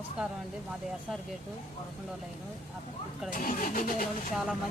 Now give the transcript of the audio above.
నమస్కారం అండి. మాది ఎస్ఆర్ గేటు 11వ లైను. ఇక్కడ ఇల్లు లేని వాళ్ళు చాలా మంది.